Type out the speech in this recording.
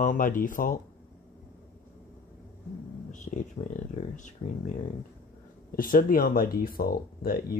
On by default. Stage manager, screen mirroring. It should be on by default that you.